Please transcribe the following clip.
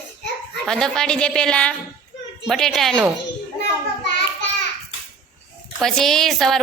હદ પાડી દે પેલા બટેટાનું. પછી સવાર.